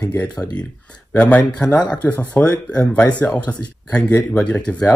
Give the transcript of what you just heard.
Kein Geld verdienen. Wer meinen Kanal aktuell verfolgt, weiß ja auch, dass ich kein Geld über direkte Werbung